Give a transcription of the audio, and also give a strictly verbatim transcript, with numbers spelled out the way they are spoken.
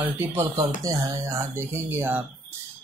Multiple करते हैं, यहाँ देखेंगे आप।